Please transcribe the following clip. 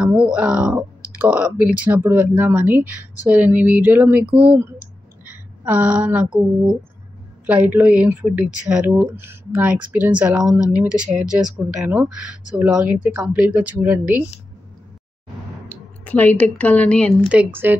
పిలిచినప్పుడు వెళ్దామని. సో నేను ఈ వీడియోలో మీకు నాకు ఫ్లైట్లో ఏం ఫుడ్ ఇచ్చారు, నా ఎక్స్పీరియన్స్ ఎలా ఉందని మీతో షేర్ చేసుకుంటాను. సో వ్లాగ్ అయితే కంప్లీట్గా చూడండి. ఫ్లైట్ ఎక్కాలని ఎంత ఎక్సైట్.